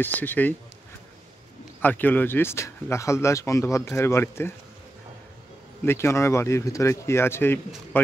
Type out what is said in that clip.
এসছে সেই আর্কিওলজিস্ট রাখাল দাস বন্দ্যোপাধ্যায়ের বাড়িতে। দেখি ওনার বাড়ির ভিতরে কি আছে। এই।